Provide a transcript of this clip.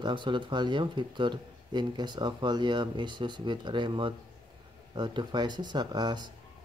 Absolute volume feature in case of volume issues with remote devices such as